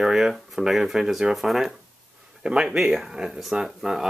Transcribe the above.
Area from negative infinity to zero finite? It might be. It's not.